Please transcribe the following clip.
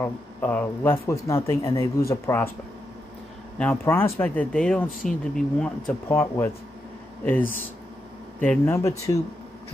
are left with nothing, and they lose a prospect. Now, a prospect that they don't seem to be wanting to part with is their number 2